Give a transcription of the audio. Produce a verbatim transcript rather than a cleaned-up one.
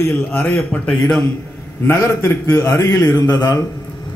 அறையப்பட்ட இடம் நகரத்திற்கு அருகில் இருந்ததால்.